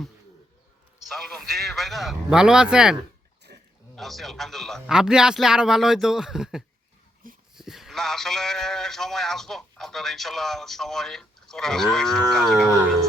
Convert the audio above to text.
সালাম জি ভাইরা। ভালো আছেন? আছি আলহামদুলিল্লাহ। আপনি আসলে আরো ভালো হতো। না, আসলে সময় আসবো আপনার ইনশাল্লাহ, সময় করে আসবো, একটু কাজে।